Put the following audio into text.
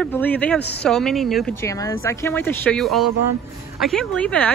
I believe they have so many new pajamas. I can't wait to show you all of them. I can't believe it.